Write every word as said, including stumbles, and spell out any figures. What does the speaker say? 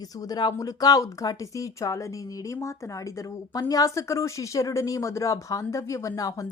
ಮೂಲಕ ಉದ್ಘಾಟಿಸಿ ಚಾಲನೆ ನೀಡಿ ಮಾತನಾಡಿದರು. ಉಪನ್ಯಾಸಕರು ಶಿಷ್ಯರೊಡನೆ ಮಧುರ ಬಾಂಧವ್ಯವನ್ನ ಹೊಂದ.